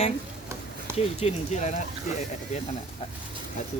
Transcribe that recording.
ชื่ออีกชื่อหนึ่งชื่ออะไรนะที่ไอ้เฟสนั่นน่ะ